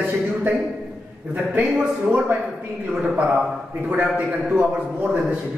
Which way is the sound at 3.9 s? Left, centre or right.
Right.